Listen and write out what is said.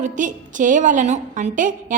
వృత్తి చేయవలెను అంటే.